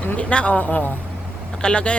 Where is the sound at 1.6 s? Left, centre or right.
Left.